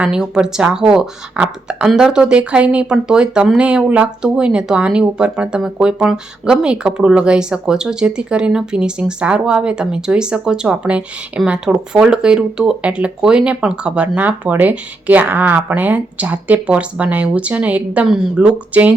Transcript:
આની ઉપર ચાહો આપ અંદર તો દેખાય નહીં, પણ તોય તમને એવું લાગતું હોય ને તો આની ઉપર પણ તમે કોઈ પણ ગમે એ કપડું લગાવી શકો છો, જેથી કરીને ફિનિશિંગ સારું આવે. તમે જોઈ શકો છો, આપણે એમાં થોડુંક ફોલ્ડ કર્યું હતું એટલે કોઈને પણ ખબર ના પડે કે આ આપણે જાતે પર્સ બનાવ્યું છે અને એકદમ લુક ચેન્જ.